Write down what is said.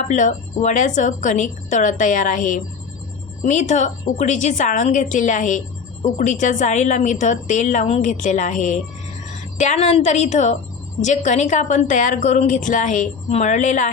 आपलं वड्याचं कणिक तळत तयार आहे. मी इथं उकडीची चाळण घेतलेली आहे. उकडीच्या जाळीला मी इथं तेल लावून घेतलेलं आहे. त्यानंतर इथं जे कणिक आपण तयार करून घेतलं आहे, मळलेलं आहे.